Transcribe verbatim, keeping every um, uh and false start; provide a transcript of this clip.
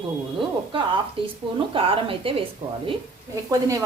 పోకూడదు. ఒక్క half tea spoon కారం అయితే వేసుకోవాలి. ఎక్కువ తినే.